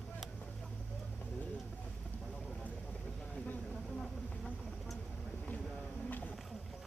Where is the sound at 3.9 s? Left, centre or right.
Centre.